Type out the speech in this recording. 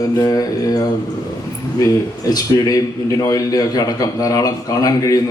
HPയുടെയും Indian ഓയിലിന്റെയും ഒക്കെ അടക്കം ധാരാളം കാണാൻ കഴിയുന്നു.